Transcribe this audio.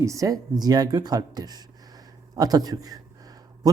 ise Ziya Gökalp'tir. Atatürk.